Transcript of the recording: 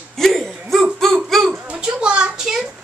Yeah, woo, woo, woo. What you watching?